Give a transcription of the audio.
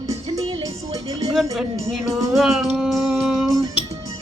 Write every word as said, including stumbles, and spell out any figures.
ฉันนี่เลยสวยได้ เลื่อนเป็นมีเรื่อง